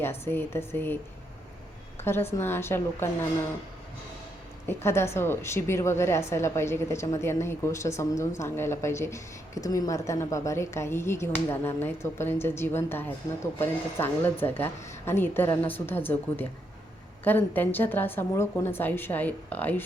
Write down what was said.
असे तसे. खरंच ना, अशा लोकांना ना एखादं असं शिबिर वगैरे असायला पाहिजे की त्याच्यामध्ये यांना ही गोष्ट समजून सांगायला पाहिजे की तुम्ही मरताना बाबा रे काहीही घेऊन जाणार नाही, तोपर्यंत जिवंत आहेत ना तोपर्यंत चांगलंच जगा आणि इतरांनासुद्धा जगू द्या. कारण त्यांच्या त्रासामुळं कोणाचं आयुष्य.